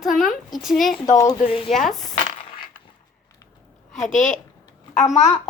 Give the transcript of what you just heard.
Çantanın içini dolduracağız. Hadi ama.